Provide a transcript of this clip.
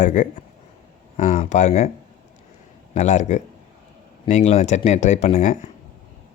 இருக்குது. பாருங்கள், நல்லாயிருக்கு. நீங்களும் அந்த சட்னியை ட்ரை பண்ணுங்கள்.